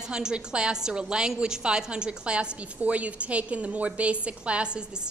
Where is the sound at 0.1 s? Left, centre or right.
Centre.